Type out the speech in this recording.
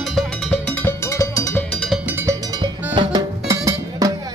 (no speech)